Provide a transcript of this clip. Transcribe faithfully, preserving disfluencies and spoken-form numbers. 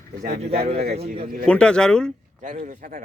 এই যে আমি জারু লাগাইছি, রঙি। কোনটা জারুল? জারু হলো সাদা।